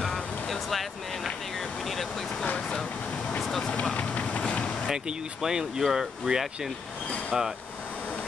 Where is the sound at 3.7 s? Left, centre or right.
Left.